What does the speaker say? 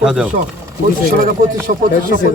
2500 টাকা, 2500, 2500।